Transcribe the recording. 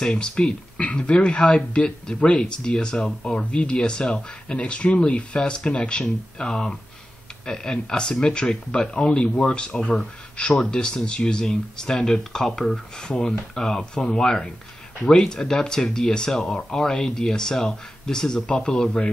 Same speed. Very high bit rates DSL or VDSL, an extremely fast connection and asymmetric, but only works over short distance using standard copper phone wiring. Rate adaptive DSL or RADSL, this is a popular